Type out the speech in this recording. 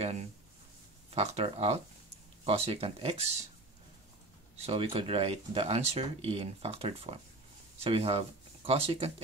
Can factor out cosecant x. So we could write the answer in factored form. So we have cosecant